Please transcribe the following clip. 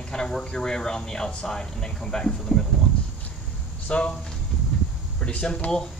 Kind of work your way around the outside and then come back for the middle ones. So, pretty simple.